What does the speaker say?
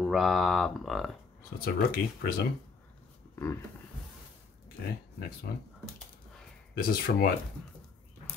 Rama. So it's a rookie, Prism. Okay, next one. This is from what?